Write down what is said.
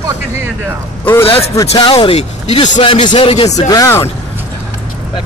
Fucking hand down. Oh, that's brutality. You just slammed his head against the ground.